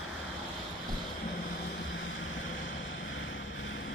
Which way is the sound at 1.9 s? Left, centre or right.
Left.